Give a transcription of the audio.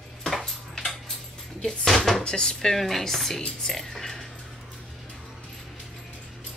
Get something to spoon these seeds in.